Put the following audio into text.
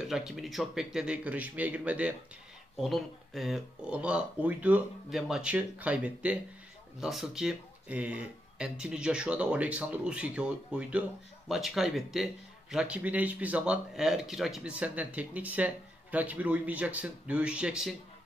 Rakibini çok bekledi, kırışmaya girmedi. Ona uydu ve maçı kaybetti. Nasıl ki Anthony Joshua da Alexander Usyk'e uydu. Maçı kaybetti. Rakibine hiçbir zaman, eğer ki rakibin senden teknikse rakibine uymayacaksın, dövüşeceksin.